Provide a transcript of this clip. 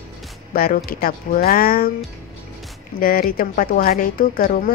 Baru kita pulang dari tempat wahana itu ke rumah.